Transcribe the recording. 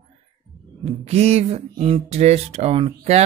Give interest on